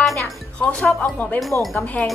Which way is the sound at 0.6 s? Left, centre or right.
Centre.